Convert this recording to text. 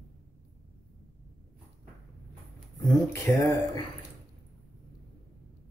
Okay.